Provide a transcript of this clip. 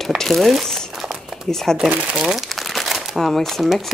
Tortillas. He's had them before. With some Mexican.